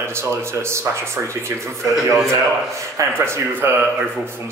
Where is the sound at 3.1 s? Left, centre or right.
Right.